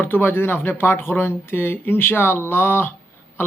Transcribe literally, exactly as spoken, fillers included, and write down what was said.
মর্তবা যদি আপনি পাঠ করেন তে ইনশাআল্লাহ।